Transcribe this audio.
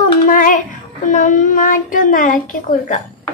നന്നായിട്ടൊന്ന് ഇളക്കി കൊടുക്കാം.